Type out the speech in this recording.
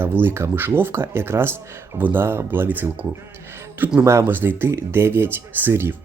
Велика мишоловка, якраз вона була відсилкою. Тут ми маємо знайти 9 сирів.